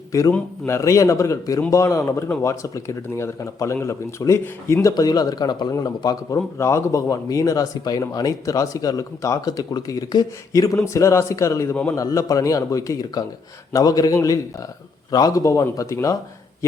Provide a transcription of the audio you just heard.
நிறைய நபர்கள், பெரும்பாலான நபர்கள் நம்ம வாட்ஸ்அப்பில் கேட்டுட்டு இருந்தீங்க அதற்கான பலன்கள் அப்படின்னு சொல்லி. இந்த பதிவில் அதற்கான பலன்கள் நம்ம பார்க்க போகிறோம். ராகு பகவான் மீன ராசி பயணம் அனைத்து ராசிக்காரர்களுக்கும் தாக்கத்தை கொடுக்க இருக்கு. இருப்பினும் சில ராசிக்காரர்கள் இது மூலமாக நல்ல பலனையும் அனுபவிக்க இருக்காங்க. நவகிரகங்களில் ராகு பகவான் பார்த்தீங்கன்னா